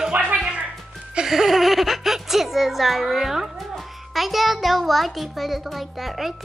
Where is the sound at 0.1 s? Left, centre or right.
Right.